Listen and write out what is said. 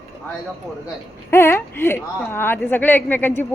हा याचा पोरगा आहे. हा, ते सगळे एकमेकांची.